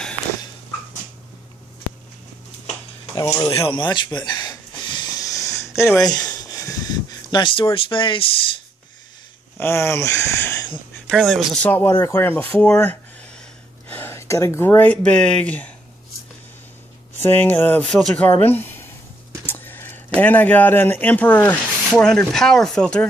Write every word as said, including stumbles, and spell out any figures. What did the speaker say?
That won't really help much, but anyway, nice storage space. Um, apparently it was a saltwater aquarium before. Got a great big thing of filter carbon. And I got an Emperor four hundred power filter.